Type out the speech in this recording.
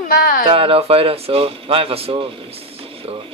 Mann. Da, lauf weiter, so. Mach einfach so. So.